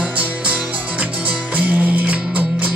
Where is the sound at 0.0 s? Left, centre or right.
Right.